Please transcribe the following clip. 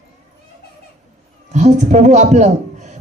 हाच प्रभू आपलं.